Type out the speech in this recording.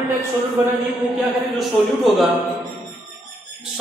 एक सॉल्यूट बना दिए, वो क्या करेगा, जो सॉल्यूट होगा।